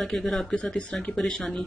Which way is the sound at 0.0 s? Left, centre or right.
Centre.